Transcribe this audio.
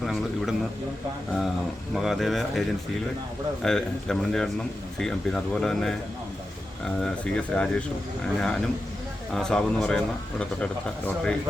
ഞങ്ങൾ ഇവിടുന്ന് മഹാദേവ ഏജൻസിയിൽ രമണൻ ചേട്ടനും പിന്നെ അതുപോലെ തന്നെ CS രാജേഷും ഞാനും സാബു എന്ന് പറയുന്ന ഇവിടെ തൊട്ടടുത്ത ലോട്ടറി.